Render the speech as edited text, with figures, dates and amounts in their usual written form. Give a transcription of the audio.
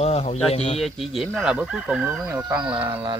Hậu Giang. Cho chị Diễm đó là bữa cuối cùng luôn đó nha bà con, là.